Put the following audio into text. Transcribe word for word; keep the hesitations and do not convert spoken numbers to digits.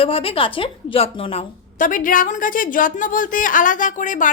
ভাবে গাছের যত্ন নাও। তবে ড্রাগন গাছের যত্ন বলতে আলাদা করে।